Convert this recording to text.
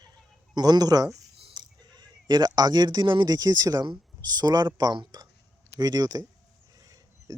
বন্ধুরা, এর আগের দিন আমি দেখিয়েছিলাম সোলার পাম্প ভিডিওতে।